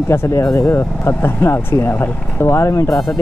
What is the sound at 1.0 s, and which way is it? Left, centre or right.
Speech, left.